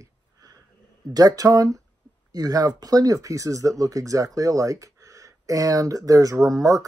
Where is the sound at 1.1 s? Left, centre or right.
Right.